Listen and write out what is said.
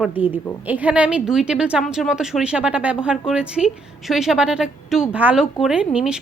দিয়ে দিব। এখানে আমি 2 টেবিল চামচের মতো সরিষা বাটা ব্যবহার করেছি। সরিষা বাটাটা একটু ভালো করে নিমিষ।